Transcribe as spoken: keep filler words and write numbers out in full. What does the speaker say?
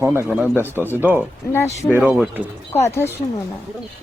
এখন আমি ব্যস্ত আছি তো, না শুনো, বেরোবো একটু। কথা শুনো না।